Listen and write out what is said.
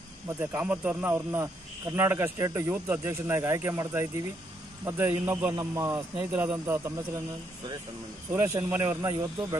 ಮತ್ತು ಕಾಮತ್ ಅವ್ರನ್ನ Karnataka state youth ಅಧ್ಯಕ್ಷರನ್ನಾಗಿ ಆಯ್ಕೆ ಮಾಡ್ತಾ ಇದ್ದೀವಿ. ಮತ್ತು ಇನ್ನೊಬ್ಬ ನಮ್ಮ ಸ್ನೇಹಿತರಾದಂಥ ತಮ್ಮ ಹೆಸರನ್ನು ಸುರೇಶ್ ಹನ್ಮನಿಯವ್ರನ್ನ ಇವತ್ತು.